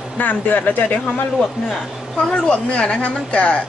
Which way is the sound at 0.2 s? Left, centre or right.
Left.